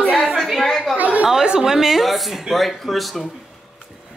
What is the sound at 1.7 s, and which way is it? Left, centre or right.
Speech, centre.